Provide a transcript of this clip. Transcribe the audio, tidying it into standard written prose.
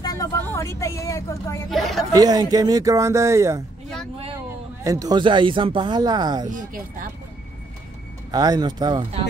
Nos vamos ahorita y ella todavía. ¿Y en qué micro anda ella? En el nuevo. Entonces ahí zampalas. Sí, que está. Ay, no estaba.